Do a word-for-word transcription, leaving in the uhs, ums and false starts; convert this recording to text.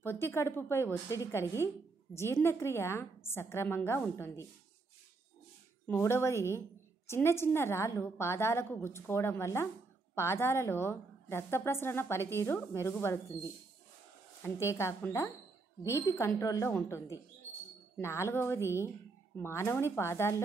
పొత్తి కడుపుపై ఒత్తిడి కలిగి జీర్ణక్రియ సక్రమంగా ఉంటుంది. మూడవది, చిన్న చిన్న రాళ్ళు పాదాలకు గుచ్చుకోవడం వల్ల పాదాలలో రక్త ప్రసరణ పనితీరు మెరుగుపడుతుంది. అంతేకాకుండా బీపీ కంట్రోల్లో ఉంటుంది. నాలుగవది, మానవుని పాదాల్లో.